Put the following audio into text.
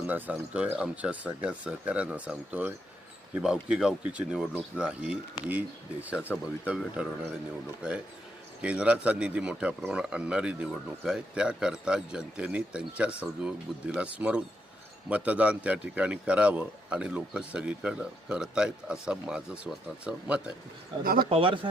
सांगतोय, आमच्या सगळ्या सहकाऱ्यांना सांगतोय, ही भावकी गावकीची निवडणूक नाही, ही देशाचं भवितव्य ठरवणारी निवडणूक आहे. केंद्राचा निधी मोठ्या प्रमाणात आणणारी निवडणूक आहे. त्याकरता जनतेने त्यांच्या सद्बुद्धीला स्मरून मतदान त्या ठिकाणी करावं आणि लोक सगळीकडं करतायत असं माझं स्वतःचं मत आहे. पवार.